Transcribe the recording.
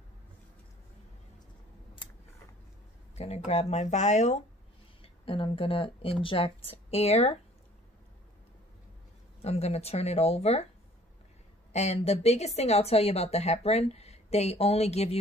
I'm gonna grab my vial and I'm gonna inject air. I'm gonna turn it over. And the biggest thing I'll tell you about the heparin, they only give you